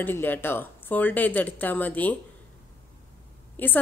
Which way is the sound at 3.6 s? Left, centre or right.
Left.